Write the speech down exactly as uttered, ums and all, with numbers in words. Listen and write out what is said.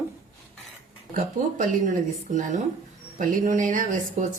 Cup పల్లి నూనె తీసుకున్నాను. పల్లి నూనె అయినా వేసుకోవచ్చు.